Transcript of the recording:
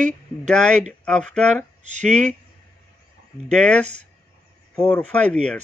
Died after she dash for 5 years.